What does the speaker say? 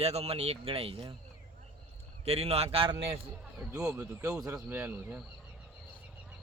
તો મને એક ગણાય છે. કેરીનો આકાર ને જુઓ, બધું કેવું સરસ મજાનું છે.